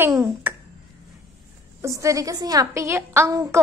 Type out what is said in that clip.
उस तरीके से यहाँ पे ये अंक।